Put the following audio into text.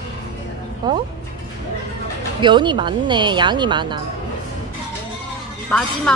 어? 면이 많네. 양이 많아. 마지막.